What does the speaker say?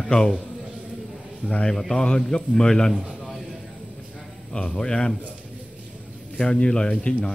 Cầu dài và to hơn gấp 10 lần ở Hội An, theo như lời anh Thịnh nói.